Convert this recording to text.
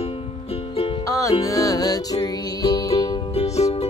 on the trees.